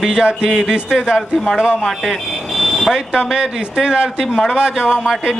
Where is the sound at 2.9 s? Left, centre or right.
Centre.